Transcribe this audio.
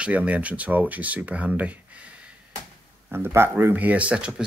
On the entrance hall, which is super handy. And the back room here set up as